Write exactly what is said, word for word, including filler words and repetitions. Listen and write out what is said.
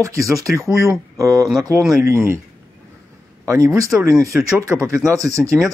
Заштрихую э, наклонной линией. Они выставлены все четко по пятнадцать сантиметров.